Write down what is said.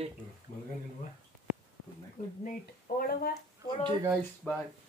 ಮಲ್ಗನೇನವ? Good night. ಓಳವ. Okay guys, bye.